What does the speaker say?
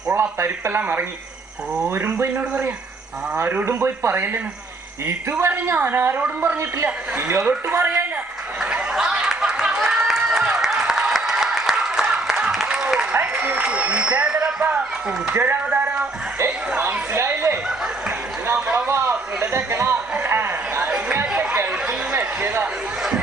ഉള്ള തരിപ്പെല്ലാം ഇറങ്ങി. പോരുമ്പോ എന്നോട് പറയാ ആരോടും പോയി പറയല്ലെന്ന്. ഇതുവരെ ഞാൻ ആരോടും പറഞ്ഞിട്ടില്ല, ഇനി അതൊട്ട് പറയല്ല. പുതിയൊരവതാരം. മനസ്സിലായില്ലേ? ഇത് നമ്മുടെ വാസുവിന്റെ ചെക്കനാ. കഴിഞ്ഞ ആഴ്ച ഗൾഫിൽ നിന്ന് എത്തിയതാ.